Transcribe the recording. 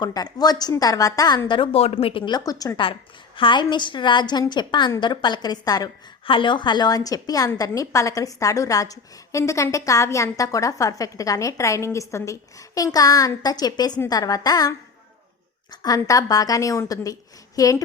ఉంటాడు. వచ్చిన తర్వాత అందరూ బోర్డు మీటింగ్లో కూర్చుంటారు. హాయ్ మిస్టర్ రాజ్ అని చెప్పి అందరూ పలకరిస్తారు. హలో హలో అని చెప్పి అందరినీ పలకరిస్తాడు రాజు. ఎందుకంటే కావ్య అంతా కూడా పర్ఫెక్ట్గానే ట్రైనింగ్ ఇస్తుంది. ఇంకా అంతా చెప్పేసిన తర్వాత అంతా బాగానే ఉంటుంది. ఏంటి?